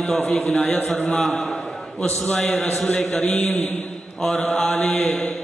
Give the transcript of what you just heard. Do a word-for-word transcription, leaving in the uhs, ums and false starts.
तौफ़ीक़ इनायत फरमा। उसवा रसूल करीम और आले।